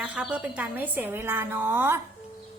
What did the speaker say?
นะคะ เพื่อเป็นการไม่เสียเวลาเนาะ